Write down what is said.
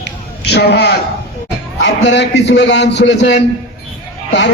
সভা আপনারা একটি স্লোগান শুনেছেন, তার।